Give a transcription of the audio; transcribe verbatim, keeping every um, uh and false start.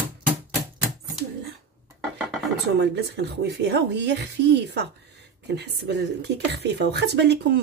بسم الله. هانتوما البنات كنخوي فيها وهي خفيفة، كنحس بالكيكه خفيفة، واخا تبان لكم.